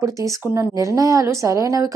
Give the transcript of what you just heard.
తీసుకున్న నిర్ణయాలు సరైనవి.